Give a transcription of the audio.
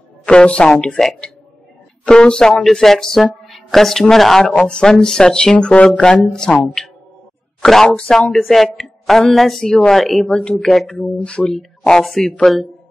Pro sound effect. Pro sound effects, customers are often searching for gun sound. Crowd sound effect, unless you are able to get room full of people.